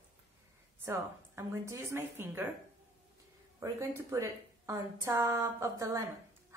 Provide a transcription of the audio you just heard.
So I'm going to use my finger. We're going to put it on top of the lemon.